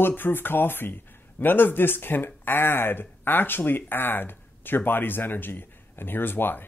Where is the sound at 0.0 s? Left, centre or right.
Left.